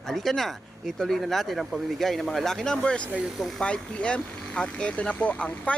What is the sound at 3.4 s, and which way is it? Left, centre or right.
Speech, centre.